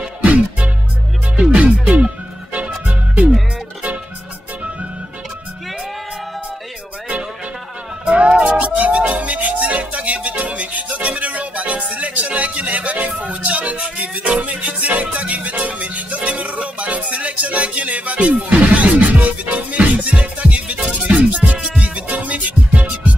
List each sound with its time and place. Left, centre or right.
0.2 s music: right
8.0 s music: right